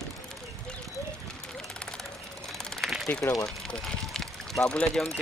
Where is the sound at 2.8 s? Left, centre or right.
Centre.